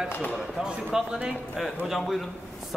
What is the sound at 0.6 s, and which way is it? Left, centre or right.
A man's voice, centre.